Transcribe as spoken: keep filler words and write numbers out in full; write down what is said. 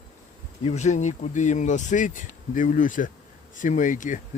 І вже нікуди їм носить. Дивлюся, сімейки.